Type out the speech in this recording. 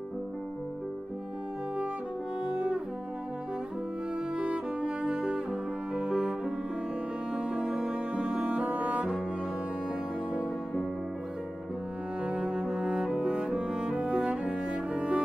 (no speech)